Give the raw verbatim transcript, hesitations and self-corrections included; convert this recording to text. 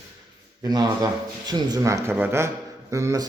Binada üçüncü mərtəbədə ümumi.